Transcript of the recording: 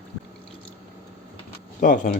Daha sonra.